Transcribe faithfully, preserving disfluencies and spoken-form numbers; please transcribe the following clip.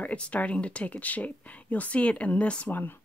It's starting to take its shape. You'll see it in this one.